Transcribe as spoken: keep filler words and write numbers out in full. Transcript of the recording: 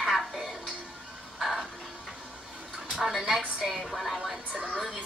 Happened um, on the next day when I went to the movies.